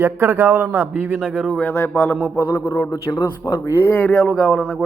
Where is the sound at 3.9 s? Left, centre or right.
Centre.